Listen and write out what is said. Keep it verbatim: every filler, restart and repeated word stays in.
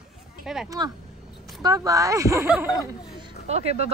Bye bye. Bye bye. Okay, bye.